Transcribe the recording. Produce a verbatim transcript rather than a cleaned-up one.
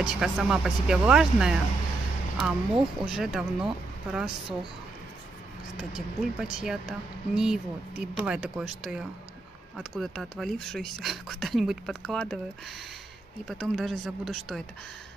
Сама по себе влажная, а мох уже давно просох. Кстати, бульба чья-то, не его. И бывает такое, что я откуда-то отвалившуюся куда-нибудь подкладываю, и потом даже забуду, что это.